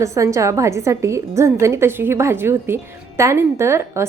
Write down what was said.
फणसांच्या भाजीसाठी झणझणीत अशी ही भाजी होती. त्यानंतर.